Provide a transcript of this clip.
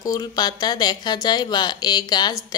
কুল পাতা দেখা যায় বা এ গাছ।